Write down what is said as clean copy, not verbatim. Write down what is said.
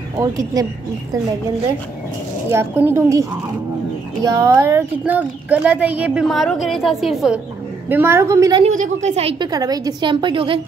और कितने बर्तन लगे अंदर, ये आपको नहीं दूंगी यार, कितना गलत है ये। बीमारों के लिए था सिर्फ, बीमारों को मिला नहीं। वो देखो कहीं साइड पे खड़ा है, डिस्टेम्पर्ड हो गए।